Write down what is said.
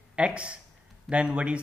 X, then what is